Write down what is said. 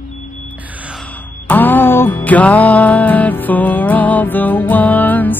Oh God, for all the ones.